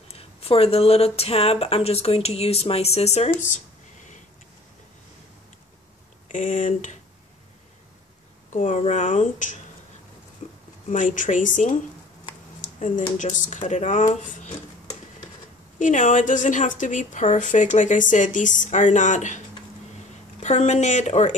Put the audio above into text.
For the little tab, I'm just going to use my scissors and go around my tracing and then just cut it off. You know, it doesn't have to be perfect. Like I said, these are not permanent or